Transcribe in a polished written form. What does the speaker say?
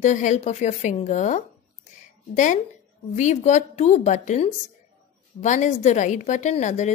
The help of your finger. Then we've got two buttons. One is the right button, another